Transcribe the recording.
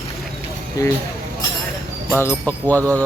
हे मागं पकवाद.